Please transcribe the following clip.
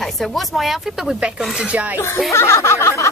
Okay, so it was my outfit, but we're back onto Jade.